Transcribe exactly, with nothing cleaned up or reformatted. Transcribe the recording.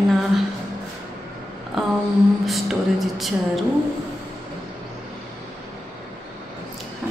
Storage ఇచ్చారు.